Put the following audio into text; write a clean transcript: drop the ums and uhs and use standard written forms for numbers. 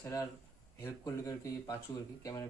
Sir help করলে আর কি পাচু আর কি ক্যামেরা।